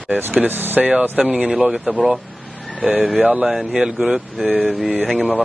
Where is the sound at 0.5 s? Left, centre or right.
Right.